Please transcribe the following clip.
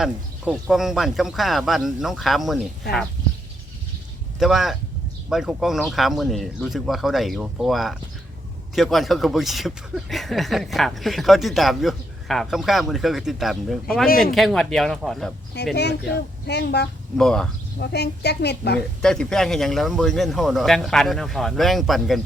านโคกกองบ้านคำค่าบ้านน้องขามมื้อนี่ ครับ แต่ว่าบ้านโคกกองน้องขามมื้อนี่รู้สึกว่าเขาได้อยู่ เพราะว่าเที่ยวก่อนเขาก็บ่ชิบ ครับ เขาติดตามอยู่ ครับ คำค่ามื้อนี่เขาก็ติดตามอยู่ เพราะว่ามันเป็นแค่งวดเดียวนะพ่อเนาะ ครับ ให้แพงคือแพงบ่ บ่ บ่แพงจักเม็ดบ่ แต่สิแพงให้หยังแล้วมันบ่มีเงินเฮาเนาะ แบ่งปันนะพ่อเนาะ แบ่งปันกัน